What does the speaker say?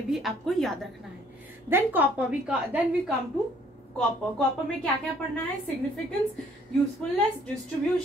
भी आपको याद रखना है। Then copper, then we come to copper. Copper में क्या क्या पढ़ना है? Significance, usefulness, distribution.